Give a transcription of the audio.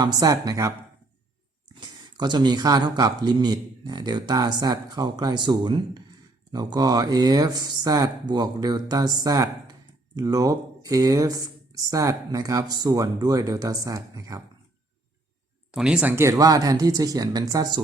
Z นะครับ ก็จะมีค่าเท่ากับลิมิตเดลต้า z เข้าใกล้ 0 แล้วก็ f z บวกเดลต้า z ลบ f z นะครับ ส่วนด้วยเดลต้า z นะครับ ตรงนี้สังเกตว่าแทนที่จะเขียนเป็น z